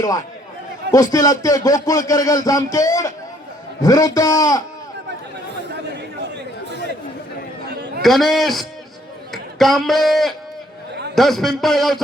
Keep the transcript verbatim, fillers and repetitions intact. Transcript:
कुस्ती लागते गोकुळ करगल जामखेड विरुद्ध गणेश कांबळे दस पिंपळगावचा.